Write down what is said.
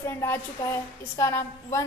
Friend आ चुका है, इसका नाम।